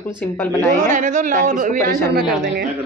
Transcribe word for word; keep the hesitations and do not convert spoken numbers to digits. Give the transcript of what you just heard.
बिल्कुल सिंपल बनाए हैं रहने दो, लाओ ताकि इसको परेशानी ना हो। कर देंगे।